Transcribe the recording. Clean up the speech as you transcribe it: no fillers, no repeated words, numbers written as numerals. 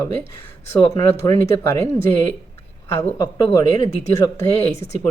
হবে। সো আপনারা ধরে নিতে পারেন যে অক্টোবরের দ্বিতীয় সপ্তাহে এইচএসসি।